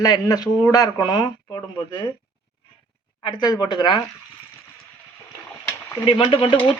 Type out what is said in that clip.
நல்லா எண்ணெய் சூடாக இருக்கணும் போடும்போது. அடுத்தது போட்டுக்கிறேன். இப்படி மட்டும் மட்டும்.